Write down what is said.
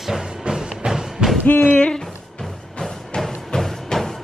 Hier.